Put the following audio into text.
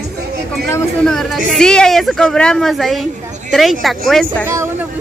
Compramos uno, ¿verdad? Sí, ahí eso cobramos ahí. 30 cuesta. Cada uno.